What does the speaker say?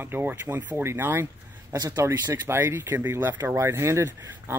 Door, it's 149. That's a 36 by 80, can be left or right-handed.